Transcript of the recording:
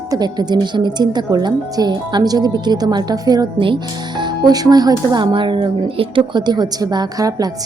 তবে একটা জিনিস আমি চিন্তা করলাম যে আমি যদি বিক্রিত মালটা ফেরত নেই, ওই সময় হয়তো বা আমার একটু ক্ষতি হচ্ছে বা খারাপ লাগছে।